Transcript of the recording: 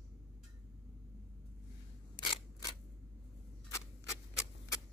(no speech)